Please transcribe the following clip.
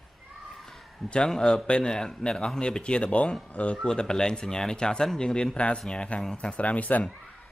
អញ្ចឹងពេលអ្នកទាំងអស់គ្នាបញ្ជាដំបូងគួរតែប្រឡែងសញ្ញានេះចោលសិនយើងរៀនប្រើសញ្ញាខាងស្ដាំនេះសិន។